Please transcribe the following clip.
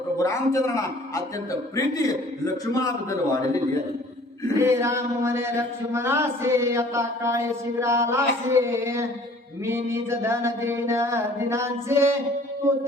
प्रभू रामचंद्रांना अत्यंत प्रीती लक्ष्मणाबद्दल वाढलेली आहे. श्रीराम म्हणे लक्ष्मणासे, आता काळे शीघ्रालासे, मी निज धन देईन दिनांचे तो.